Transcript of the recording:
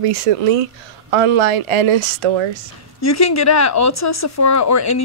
Recently, online and in stores. You can get it at Ulta, Sephora, or any